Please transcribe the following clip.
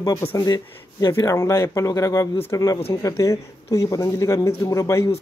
पसंद है या फिर आंवला एप्पल वगैरह को आप यूज़ करना पसंद करते हैं तो ये पतंजलि का मिक्स्ड मुरब्बा ही यूज़।